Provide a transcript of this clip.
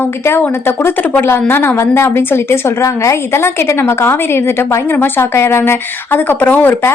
உங்ககிட்ட ஒன்னத்தை கொடுத்துட்டு போடலான்னு தான் நான் வந்தேன் அப்படின்னு சொல்லிட்டு சொல்றாங்க. இதெல்லாம் கேட்டு நம்ம காவேரி இருந்துட்டு பயங்கரமா ஷாக் ஆயிடுறாங்க. அதுக்கப்புறம் ஒரு